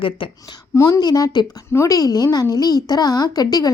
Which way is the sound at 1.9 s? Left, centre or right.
Left.